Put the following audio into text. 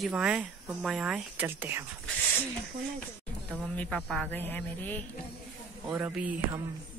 जी वहाँ है, मम्मा यहाँ है, चलते हैं। तो मम्मी पापा आ गए हैं मेरे और अभी हम।